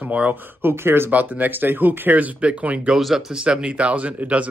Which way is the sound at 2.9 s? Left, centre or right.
Centre.